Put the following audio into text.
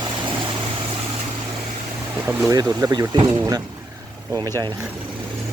ครับลุยสุดแล้วไปอยู่ที่อูนะ โอ้ไม่ใช่นะ